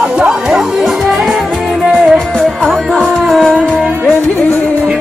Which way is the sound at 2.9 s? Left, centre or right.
Centre.